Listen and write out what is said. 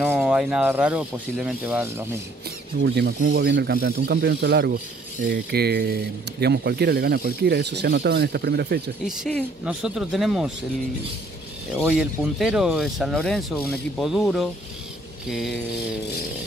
No hay nada raro, posiblemente van los mismos. Última, ¿cómo va viendo el campeonato? Un campeonato largo, que digamos cualquiera le gana a cualquiera, eso se ha notado en estas primeras fechas. Y sí, nosotros tenemos hoy el puntero es San Lorenzo, un equipo duro, que